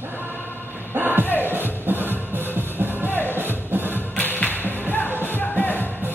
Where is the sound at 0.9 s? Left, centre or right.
Right.